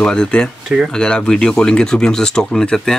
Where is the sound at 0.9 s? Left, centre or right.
Centre.